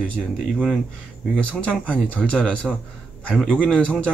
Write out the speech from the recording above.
유지되는데 이분은 여기가 성장판이 덜 자라서 여기는 성장.